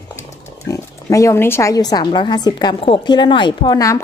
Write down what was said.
มะยมนี่ใช้อยู่ 350 กรัมโขลกทีละหน่อยพอน้ำ